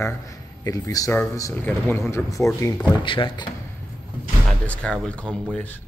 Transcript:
It'll be serviced, it'll get a 114 point check, and this car will come with